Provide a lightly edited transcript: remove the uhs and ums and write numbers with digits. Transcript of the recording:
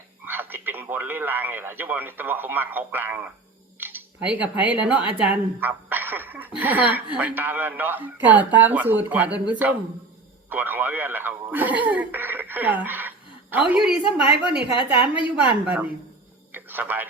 อาจจะเป็นบนหรือล่างนี่แหละอยู่บนแต่ว่าผมมักหกล่าง ไผกับไผแล้วเนาะอาจารย์ ครับ ไปตามนั้นเนาะ ค่ะ ตามสูตรค่ะท่านผู้ชม ปวดหัวเอื้อนแหละครับผม ค่ะ เอาอยู่ดีสำบายบ่นี่ค่ะอาจารย์มาอยู่บ้านบัดนี้ สบาย